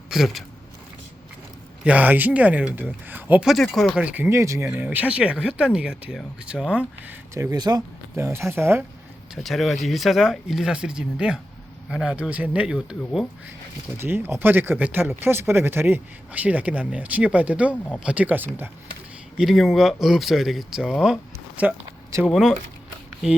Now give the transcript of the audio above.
부드럽죠? 야, 이게 신기하네요, 여러분들. 어퍼 decker 역할이 굉장히 중요하네요. 샤시가 약간 휘었다는 얘기 같아요. 그쵸? 자, 여기서 사살. 자, 자료가 이제 144, 124 시리즈 있는데요. 하나, 둘, 셋, 넷, 요거까지. 어퍼 deck metal로, 플라스틱보다 메탈이 확실히 낫긴 낫네요. 충격받을 때도 버틸 것 같습니다. 이런 경우가 없어야 되겠죠. 자, 재고번호.